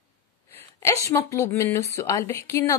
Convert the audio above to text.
إيش مطلوب منه السؤال؟ بحكي لنا.